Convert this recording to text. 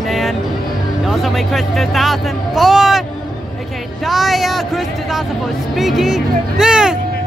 Man. Also me, Chris 2004, aka Dia, Chris 2004 speaking. This